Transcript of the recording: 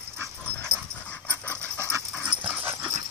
(no speech)